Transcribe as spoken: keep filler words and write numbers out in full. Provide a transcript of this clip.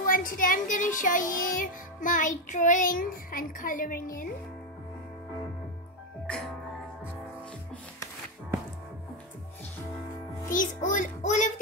And today I'm going to show you my drawing and colouring in. These all, all of